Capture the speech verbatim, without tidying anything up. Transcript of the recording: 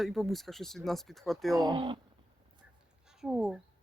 І бабуська щось від нас підхватила. Що?